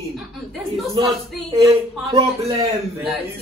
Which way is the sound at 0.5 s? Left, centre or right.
Centre.